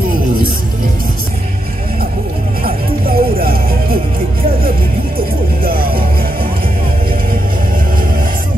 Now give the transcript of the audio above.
Amor a toda hora, porque cada minuto cuenta.